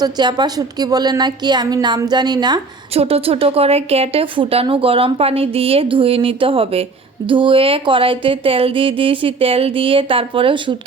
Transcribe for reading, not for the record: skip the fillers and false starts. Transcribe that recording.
চাপা শুটকি বলে নাকি, আমি নাম জানি না। ছোট ছোট করে কেটে ফুটানো গরম পানি দিয়ে ধুয়ে নিতে হবে। ধুয়ে কড়াইতে তেল দিয়ে দিয়েছি। তেল দিয়ে তারপরে শুটকি।